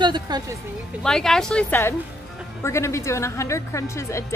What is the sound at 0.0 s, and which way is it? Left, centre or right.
Speech, centre.